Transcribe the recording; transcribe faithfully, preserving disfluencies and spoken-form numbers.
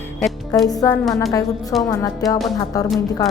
काही सण म्हणा, काही उत्सव म्हणा, तेव्हा आपण हातावर मेहंदी काढ.